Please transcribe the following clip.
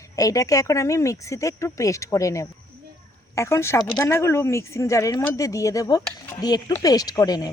এইটাকে এখন আমি মিক্সিতে একটু পেস্ট করে নেব। এখন সাবুদানাগুলো মিক্সিং জারের মধ্যে দিয়ে দেব, দিয়ে একটু পেস্ট করে নেব।